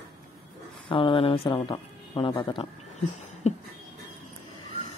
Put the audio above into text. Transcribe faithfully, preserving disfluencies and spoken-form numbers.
அவ்வளோதான், சொல்ல மாட்டான். போனால் பார்த்துட்டான்.